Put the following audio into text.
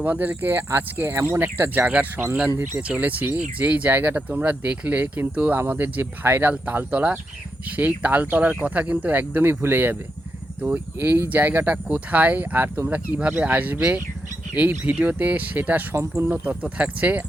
তোমাদেরকে আজকে এমন একটা জায়গার সন্ধান দিতে চলেছি, যেই জায়গাটা তোমরা দেখলে কিন্তু আমাদের যে ভাইরাল তালতলা, সেই তালতলার কথা কিন্তু একদমই ভুলে যাবে। তো এই জায়গাটা কোথায় আর তোমরা কিভাবে আসবে এই ভিডিওতে সেটা সম্পূর্ণ তথ্য থাকছে।